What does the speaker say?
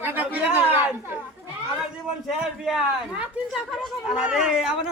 বিয়ান, আমার জীবন শেষ বিয়ান। না, চিন্তা করো না। আরে আমার।